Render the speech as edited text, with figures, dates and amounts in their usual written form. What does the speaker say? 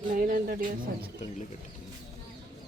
900 years. మొత్తం ఇల్లు కట్టింది.